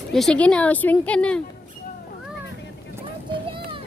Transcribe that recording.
Yung sige na, oh, swing ka na.